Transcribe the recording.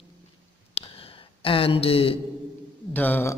And the